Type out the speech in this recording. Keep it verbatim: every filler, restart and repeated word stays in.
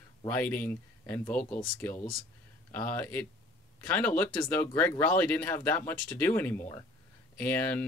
writing, and vocal skills. Uh, it kind of looked as though Gregg Rolie didn't have that much to do anymore. And